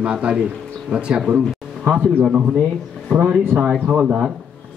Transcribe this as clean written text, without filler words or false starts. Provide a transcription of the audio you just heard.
माताले रक्षा गरौँ। हासिल गर्नुहुने प्रहरी सहायक हवलदार।